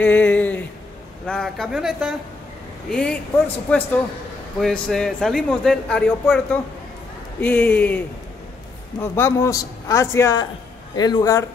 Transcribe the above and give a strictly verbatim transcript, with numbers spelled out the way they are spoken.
Eh, la camioneta y por supuesto pues eh, salimos del aeropuerto y nos vamos hacia el lugar.